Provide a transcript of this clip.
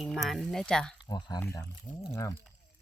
หมานเด้อจ้ะ หัวขามดำโอ้งาม